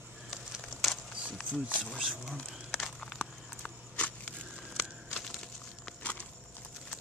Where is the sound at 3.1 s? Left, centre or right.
Left.